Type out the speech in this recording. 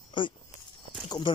Ay, con.